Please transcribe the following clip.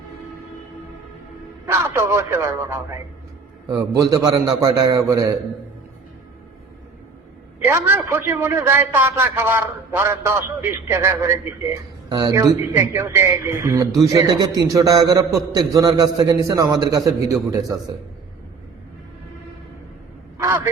না তো বলতে পারবো না ভাই। বলতে পারেন না কয় টাকা করে? আমরা খুশি মনে যায় চাটা খাবার ধরেন 10-20 টাকা করে দিছে, কেউ দিছে কেউ দেয়নি। 200 থেকে 300 টাকা করে প্রত্যেক জনের কাছ থেকে নিছেন, আমাদের কাছে ভিডিও ফুটেজ আছে। হ্যাঁ।